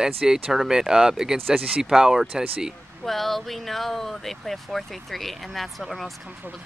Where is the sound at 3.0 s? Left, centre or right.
Centre.